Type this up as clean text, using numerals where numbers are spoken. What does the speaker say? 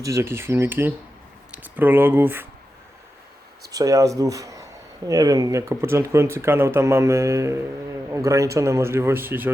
Jakieś filmiki z prologów, z przejazdów. Nie wiem, jako początkujący kanał tam mamy ograniczone możliwości, jeśli